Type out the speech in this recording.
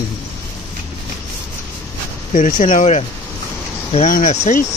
Pero esa es la hora. Serán las 6.